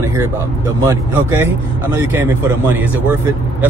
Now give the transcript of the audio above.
To hear about the money, okay? I know you came in for the money. Is it worth it? That's